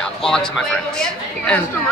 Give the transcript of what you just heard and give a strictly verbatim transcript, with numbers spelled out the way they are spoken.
Lots of my friends. And.